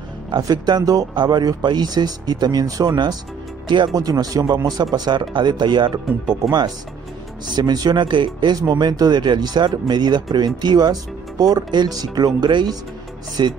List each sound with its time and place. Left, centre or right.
0.4 s speech: right
3.6 s speech: right
3.9 s speech: right
7.5 s speech: right
8.5 s speech: right